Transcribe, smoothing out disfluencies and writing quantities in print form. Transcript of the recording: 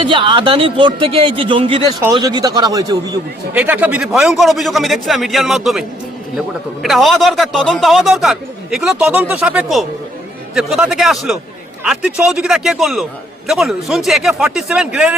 যে আদানি পোর্ট থেকে এই যে জঙ্গিদের সহযোগিতা করা হয়েছে অভিযোগ উঠছে। এটা একটা ভয়ঙ্কর অভিযোগ আমি দেখছিলাম মিডিয়ার মাধ্যমে। এটা হওয়া দরকার, তদন্ত হওয়া দরকার। এগুলো তদন্ত সাপেক্ষ যে কোথা থেকে আসলো, আর্থিক সহযোগিতা কে করলো। দেখুন, শুনছি AK-47 grade.